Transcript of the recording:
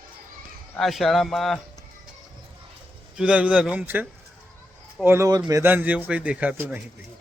આ શાળામાં જુદા જુદા રૂમ છે. ઓલ ઓવર મેદાન જેવું કંઈ દેખાતું નહીં ભાઈ.